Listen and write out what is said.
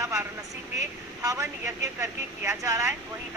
वाराणसी में हवन यज्ञ करके किया जा रहा है। वहीं।